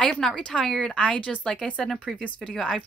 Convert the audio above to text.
I have not retired. I just, like I said in a previous video, I've